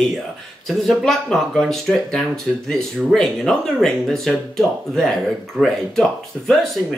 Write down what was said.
Here. So there's a black mark going straight down to this ring, and on the ring there's a dot there, a grey dot. The first thing we